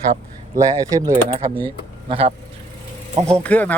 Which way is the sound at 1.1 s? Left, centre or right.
Right.